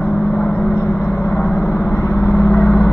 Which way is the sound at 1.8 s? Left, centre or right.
Left.